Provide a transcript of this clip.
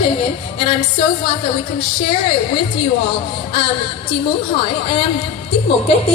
Opinion, and I'm so glad that we can share it with you all. Chị muốn hỏi em tiết mục kế tiếp.